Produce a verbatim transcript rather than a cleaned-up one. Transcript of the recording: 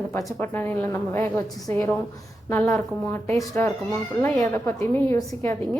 பச்சை பட்டாணியில் நம்ம வேக வச்சு செய்கிறோம், நல்லா இருக்குமா, டேஸ்ட்டாக இருக்குமா அப்படிலாம் எதை பற்றியுமே யோசிக்காதீங்க.